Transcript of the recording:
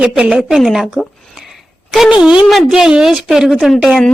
పెళ్ళైపోయింది నాకు. కానీ ఈ మధ్య ఏజ్ పెరుగుతుంటే.